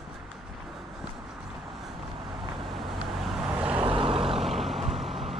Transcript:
(no speech)